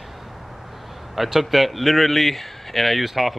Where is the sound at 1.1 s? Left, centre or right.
Centre.